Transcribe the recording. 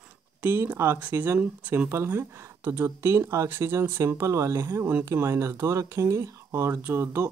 3 oxygen simple हैं, तो जो 3 ऑक्सीजन सिंपल वाले हैं उनकी -2 रखेंगे और जो 2